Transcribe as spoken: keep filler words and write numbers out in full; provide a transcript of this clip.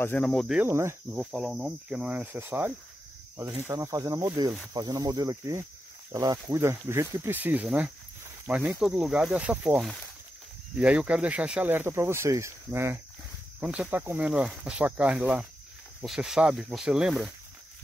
Fazenda Modelo, né? Não vou falar o nome porque não é necessário, mas a gente está na Fazenda Modelo. A Fazenda Modelo aqui, ela cuida do jeito que precisa, né? Mas nem todo lugar é dessa forma. E aí eu quero deixar esse alerta para vocês, né? Quando você está comendo a, a sua carne lá, você sabe, você lembra?